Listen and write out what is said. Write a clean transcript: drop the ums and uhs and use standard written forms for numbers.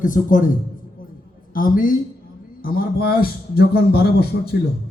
কিছু করে। আমি আমার বয়স যখন 12 বছর ছিল।